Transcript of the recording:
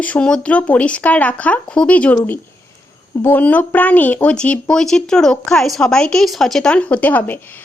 সমুদ্র পরিষ্কার রাখা খুবই জরুরি। বন্যপ্রাণী ও জীববৈচিত্র্য রক্ষায় সবাইকেই সচেতন হতে হবে।